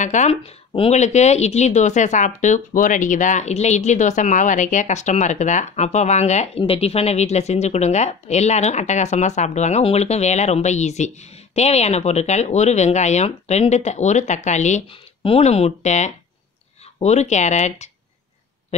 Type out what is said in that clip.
வணக்கம். உங்களுக்கு இட்லி தோசை சாப்பிட்டு போர் அடிக்குதா? இல்லை இட்லி தோசை மாவு அரைக்க கஷ்டமாக இருக்குதா? அப்போ வாங்க இந்த டிஃபனை வீட்டில் செஞ்சு கொடுங்க. எல்லோரும் அட்டகாசமாக சாப்பிடுவாங்க. உங்களுக்கும் வேலை ரொம்ப ஈஸி. தேவையான பொருட்கள்: ஒரு வெங்காயம், ஒரு தக்காளி, 3 முட்டை, ஒரு கேரட்.